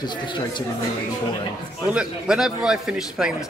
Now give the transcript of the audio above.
Is frustrating and annoying and boring. Well, look, whenever I finish playing these